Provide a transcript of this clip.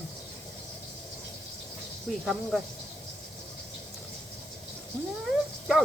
คุยคำก่อน เจ้า